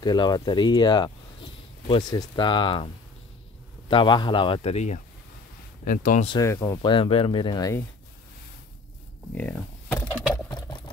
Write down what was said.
Que la batería pues está baja la batería. Entonces, como pueden ver, miren ahí. Yeah.